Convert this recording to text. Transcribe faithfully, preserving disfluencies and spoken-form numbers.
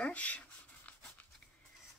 Dash.